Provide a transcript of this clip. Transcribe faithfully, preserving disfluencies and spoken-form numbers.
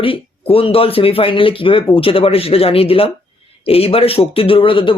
কোন দল সেমিফাইনালে কীভাবে পৌঁছাতে পারে সেটা জানিয়ে দিলাম। এইবারে শক্তি দুর্বলতাতে।